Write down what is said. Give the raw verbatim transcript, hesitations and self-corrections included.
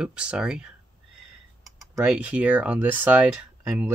Oops, sorry. Right here on this side, I'm